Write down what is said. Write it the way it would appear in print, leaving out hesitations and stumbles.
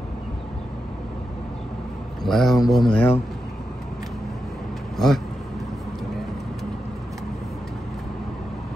Lẹ không, bơm lẹ không? Hả?